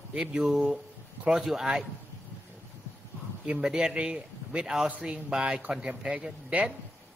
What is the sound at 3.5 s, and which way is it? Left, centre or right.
A man's voice, centre.